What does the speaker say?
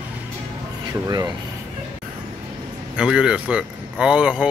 For real. And look at this, look. All the whole